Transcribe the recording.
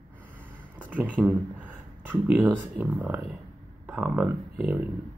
Drinking two beers in my apartment here in